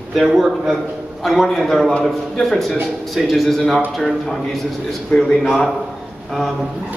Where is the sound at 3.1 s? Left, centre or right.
Centre.